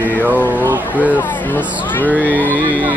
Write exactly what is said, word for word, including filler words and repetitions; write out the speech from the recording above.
Old Christmas tree.